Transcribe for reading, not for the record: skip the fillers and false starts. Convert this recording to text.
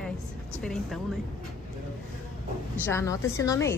Diferentão, né? Já anota esse nome aí.